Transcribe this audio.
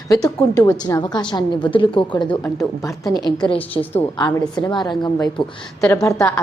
వెతుక్కుంటూ వచ్చిన అవకాశాన్ని వదులుకోకూడదు అంటూ భర్తని ఎంకరేజ్ చేస్తూ ఆవిడ సినిమా రంగం వైపు తన భర్త.